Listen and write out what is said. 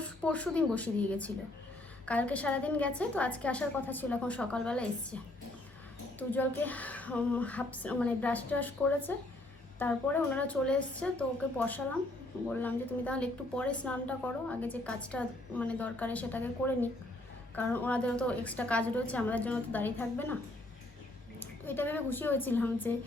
পরশু দিন বসিয়ে দিয়ে গেছিলো, কালকে সারাদিন গেছে, তো আজকে আসার কথা ছিল, এখন সকালবেলা এসছে। তো উজ্জ্বলকে হাফ মানে ব্রাশ ট্রাশ করেছে, তারপরে ওনারা চলে এসছে। তো ওকে বসালাম, বললাম যে তুমি তাহলে একটু পরে স্নানটা করো, আগে যে কাজটা মানে দরকারে সেটাকে করে নিক, কারণ ওনাদেরও তো এক্সট্রা কাজ রয়েছে, আমাদের জন্য তো দাঁড়িয়ে থাকবে না। তো এটা ভেবে খুশি হয়েছিলাম যে।